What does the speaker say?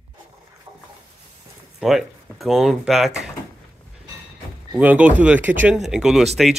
All right, going back. We're gonna go through the kitchen and go to the stage.